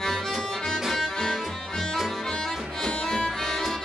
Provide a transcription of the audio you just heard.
(no speech)